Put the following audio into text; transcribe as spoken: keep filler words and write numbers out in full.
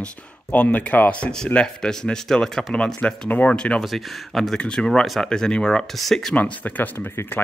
On the car since it left us, and there's still a couple of months left on the warranty, and obviously under the Consumer Rights Act there's anywhere up to six months the customer could claim.